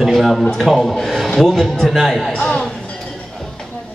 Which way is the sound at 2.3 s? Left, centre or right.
Centre.